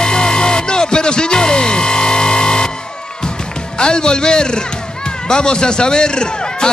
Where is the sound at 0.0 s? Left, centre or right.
Left.